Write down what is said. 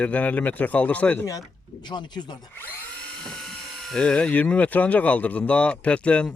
Yerden 50 metre kaldırsaydın. Ya şu an 200'lerde. 20 metre anca kaldırdın. Daha pertleyen.